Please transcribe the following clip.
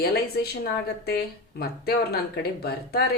Realisation ಆಗತ್ತೆ, ಮತ್ತೆ ಅವ್ರು ನನ್ನ ಕಡೆ ಬರ್ತಾರೆ.